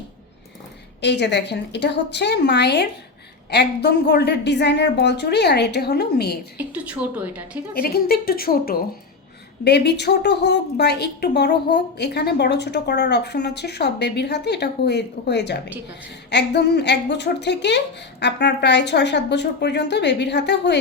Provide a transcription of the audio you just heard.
এই যে দেখেন, এটা হচ্ছে মায়ের একদম গোল্ডের ডিজাইনের বলচুড়ি, আর এটা হলো মেয়ের। একটু ছোট এটা, ঠিক আছে? এটা কিন্তু একটু ছোট, বেবি ছোট হোক বা একটু বড় হোক, এখানে বড় ছোট করার অপশন আছে, সব বেবির হাতে এটা হয়ে হয়ে যাবে। ঠিক আছে। একদম 1 বছর থেকে আপনার প্রায় 6-7 বছর পর্যন্ত বেবির হাতে হয়ে।